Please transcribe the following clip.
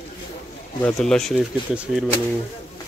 बैतुल्लाह शरीफ की तस्वीर बनी हुई है।